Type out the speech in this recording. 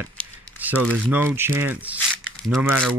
So there's no chance, no matter